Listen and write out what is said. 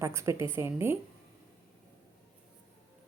Tux పెట్టేసేయండి.